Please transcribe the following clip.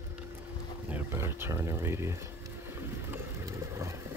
Need a better turning radius. There we go.